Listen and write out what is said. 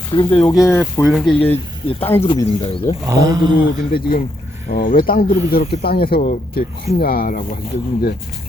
지금 이제 요게 보이는 게 이게 땅두릅입니다. 요게 땅두릅인데 지금 왜 땅두릅이 저렇게 땅에서 이렇게 컸냐라고 하죠. 지금 이제